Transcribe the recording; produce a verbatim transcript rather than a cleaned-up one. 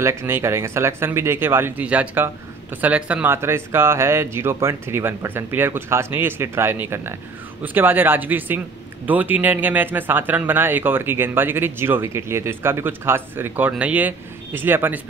Select नहीं करेंगे। Selection भी देखे वालिद इजाज का, तो सिलेक्शन मात्र इसका है zero point three one percent. Player कुछ खास नहीं है, इसलिए ट्राई नहीं करना है। उसके बाद है राजवीर सिंह, दो तीन रन के मैच में सात रन बनाए, एक ओवर की गेंदबाजी करी, जीरो विकेट लिए, तो इसका भी कुछ खास रिकॉर्ड नहीं है, इसलिए अपन इस।